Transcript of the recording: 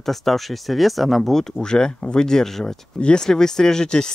Оставшийся вес она будет уже выдерживать. Если вы срежете